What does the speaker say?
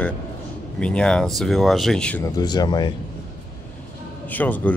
Меня завела женщина, друзья мои. Еще раз говорю.